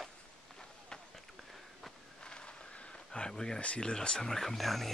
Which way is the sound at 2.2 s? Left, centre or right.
Centre.